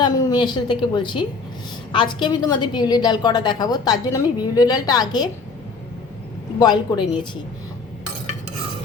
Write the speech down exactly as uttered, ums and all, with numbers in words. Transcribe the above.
আমি উমিয়াশিল থেকে বলছি। আজকে আমি তোমাদের বিউলি ডাল করা দেখাবো। তার জন্য আমি বিউলি ডালটা আগে বয়েল করে নিয়েছি।